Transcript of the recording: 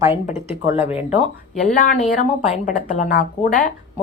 பயன்படுத்தி கொள்ள வேண்டும். எல்லா நேரமும் பயன்படுத்தலைனா கூட.